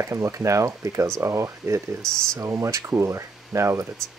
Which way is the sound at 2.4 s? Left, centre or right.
Right.